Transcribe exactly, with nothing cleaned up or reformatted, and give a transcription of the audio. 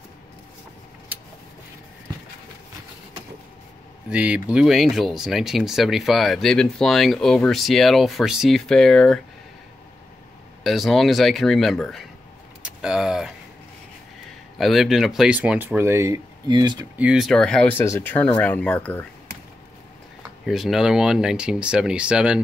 The Blue Angels, nineteen seventy-five. They've been flying over Seattle for Seafair as long as I can remember. Uh, I lived in a place once where they used, used our house as a turnaround marker. Here's another one, nineteen seventy-seven.